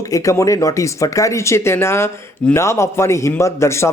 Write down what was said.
એકમોને નોટિસ ફટકારી છે તેના નામ આપવાની હિંમત દર્શાવ.